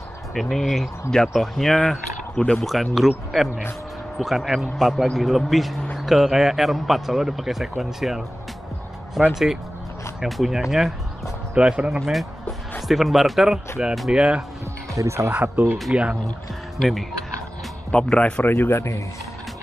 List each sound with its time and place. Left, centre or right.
0.3 s speech: centre
9.3 s speech: centre
12.1 s music: centre
12.8 s speech: centre
15.0 s speech: right
15.9 s speech: centre
18.1 s speech: centre
18.4 s speech: left